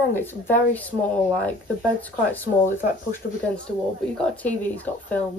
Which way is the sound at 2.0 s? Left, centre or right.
Centre.